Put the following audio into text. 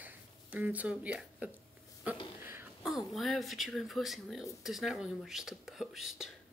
And so, yeah. Oh, why haven't you been posting lately? There's not really much to post.